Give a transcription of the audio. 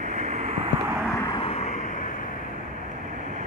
(no speech)